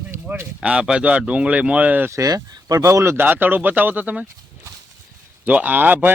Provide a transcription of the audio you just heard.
હા ભાઈ, જો આ ડુંગળી મળે છે, પણ ભાઈ ઓલું દાંતડું બતાવો તો તમે. જો આ ભાઈ.